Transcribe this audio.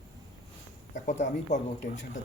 একমাত্র আমিই পারবো টেনশনটা।